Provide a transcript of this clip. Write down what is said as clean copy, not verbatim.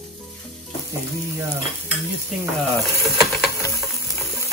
Okay, I'm using